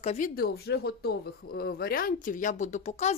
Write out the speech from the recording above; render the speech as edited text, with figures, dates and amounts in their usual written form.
Відео вже готових варіантів я буду показувати.